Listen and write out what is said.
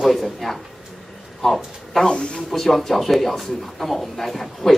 会怎样？好，当然我们不希望缴税了事嘛。那么我们来谈会。